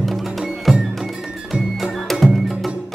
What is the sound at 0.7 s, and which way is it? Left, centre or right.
Music, centre.